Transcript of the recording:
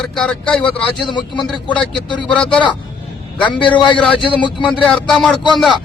ಸರ್ಕಾರಕ್ಕ ಇವತ್ತು ರಾಜ್ಯದ ಮುಖ್ಯಮಂತ್ರಿ ಕೂಡ ಕಿತ್ತೂರಿಗೆ ಬರತ್ತಾರ. ಗಂಭೀರವಾಗಿ ರಾಜ್ಯದ ಮುಖ್ಯಮಂತ್ರಿ ಅರ್ಥ ಮಾಡ್ಕೊಂಡ.